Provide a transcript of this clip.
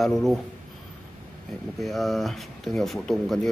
Lulu. Một cái thương hiệu phụ tùng gần như.